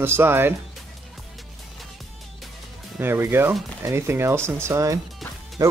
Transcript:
The side. There we go. Anything else inside? Nope.